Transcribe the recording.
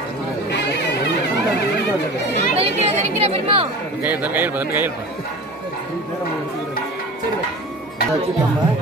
கையெழுப்பா.